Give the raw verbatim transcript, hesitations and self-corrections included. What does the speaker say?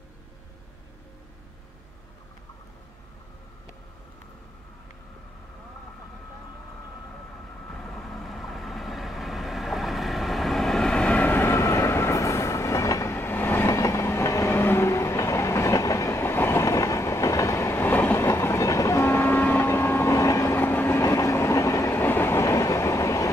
(no speech)